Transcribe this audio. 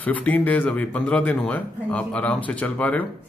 15 days, अभी 15 दिन हुए हैं, आप आराम से चल पा रहे हो?